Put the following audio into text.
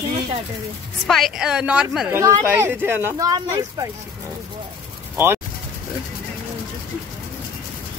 Normal. Spicy చేయన్నా? Normal. On.